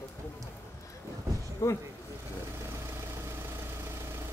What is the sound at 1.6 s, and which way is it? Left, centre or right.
Speech, left.